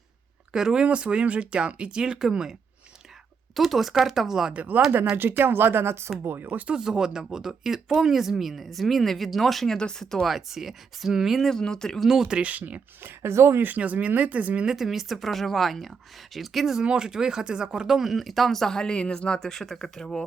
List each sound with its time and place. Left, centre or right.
0.5 s speech: centre
3.5 s speech: centre
4.5 s speech: right
6.3 s speech: right
6.7 s speech: centre
10.2 s speech: centre
11.4 s speech: centre
11.9 s speech: centre
12.3 s speech: right
13.0 s speech: right
13.3 s speech: right
13.6 s speech: right
14.7 s speech: centre
16.8 s speech: centre